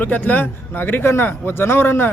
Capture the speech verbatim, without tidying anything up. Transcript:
तालुक्यातल्या नागरिकांना व जनावरांना.